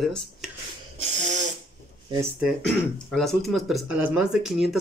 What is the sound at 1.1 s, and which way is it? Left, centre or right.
Sneeze, right.